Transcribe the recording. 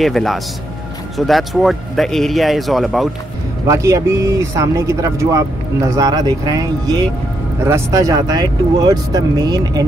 Vilas. So that's what the area is all about. बाकी अभी सामने की तरफ जो आप नज़ारा देख रहे हैं, ये रास्ता जाता है towards the main.